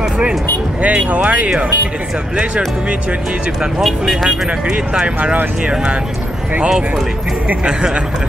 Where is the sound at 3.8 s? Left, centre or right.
Centre.